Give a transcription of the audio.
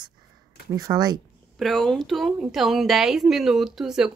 Me fala aí. Pronto, então em 10 minutos eu